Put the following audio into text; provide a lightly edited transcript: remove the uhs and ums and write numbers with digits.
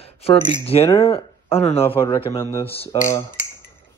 For a beginner, I don't know if I'd recommend this.